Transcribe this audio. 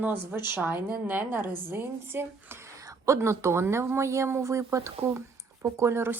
Воно звичайне, не на резинці, однотонне в моєму випадку по кольору.